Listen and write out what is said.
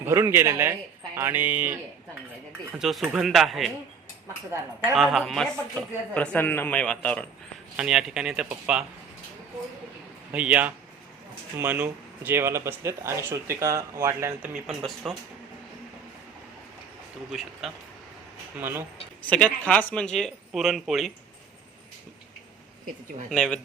भरून गेलेलं आहे आणि जो सुगंध आहे, हा हा मस्त प्रसन्नमय वातावरण. आणि या ठिकाणी ते पप्पा, भैया, मनू जेवायला बसलेत आणि श्रुतिका वाढल्यानंतर मी पण बसतो. तुम्ही बघू शकता मनू. सगळ्यात खास म्हणजे पुरणपोळी नैवेद्य.